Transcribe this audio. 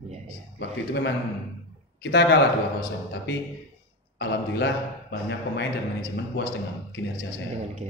Waktu itu memang kita kalah 2-0, tapi alhamdulillah banyak pemain dan manajemen puas dengan kinerja saya.